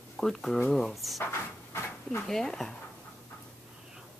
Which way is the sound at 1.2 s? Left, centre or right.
Left.